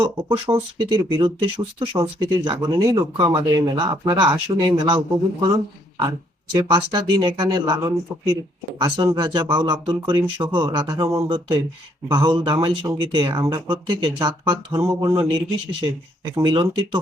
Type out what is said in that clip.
অপসংস্কৃতির বিরুদ্ধে সুস্থ সংস্কৃতির জাগরণেই লক্ষ্য আমাদের এই মেলা। আপনারা আসুন, এই মেলা উপভোগ করুন। আর যে 5টা দিন এখানে লালন ফকির, হাসন রাজা, বাউল আব্দুল করিম সহ রাধারমণ দত্তের বাউল দামাইল সঙ্গীতে আমরা প্রত্যেকে জাতপাত ধর্মবর্ণ নির্বিশেষে এক মিলন তীর্থ।